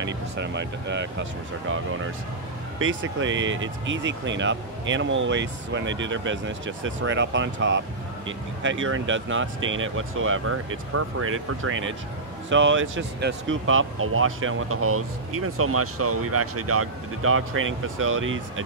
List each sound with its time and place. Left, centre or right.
0.0 s speech: right